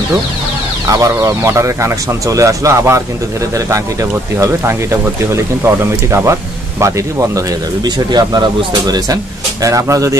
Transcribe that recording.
কিন্তু আবার মোটরের কানেকশন চলে আসলো, আবার কিন্তু ধীরে ধীরে টাঙ্কিটা ভর্তি হবে। টাঙ্কিটা ভর্তি হলে কিন্তু অটোমেটিক আবার বাতিটি বন্ধ হয়ে যাবে। বিষয়টি আপনারা বুঝতে পেরেছেন। আপনারা যদি